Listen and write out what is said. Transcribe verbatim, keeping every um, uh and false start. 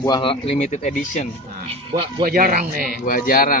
Buah limited edition. Nah, buah buah jarang nih. Buah jarang.